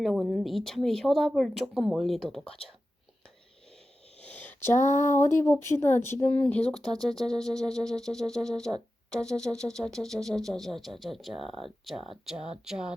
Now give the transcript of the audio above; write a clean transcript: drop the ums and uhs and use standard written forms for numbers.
하려고 했는데 이참에 혈압을 조금 올리도록 하자. 자, 어디 봅시다. 지금 계속 자자자자자자자자자자자자자자자자자자자자자자자자자자.